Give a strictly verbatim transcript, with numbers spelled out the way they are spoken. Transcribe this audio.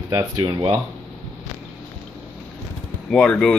That's doing well. Water goes.